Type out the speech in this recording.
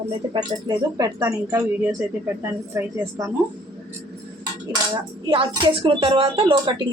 అయితే పెట్టట్లేదు, పెడతాను, ఇంకా వీడియోస్ అయితే పెట్టడానికి ట్రై చేస్తాను. ఇలాగా అతికేసుకున్న తర్వాత లో కటింగ్.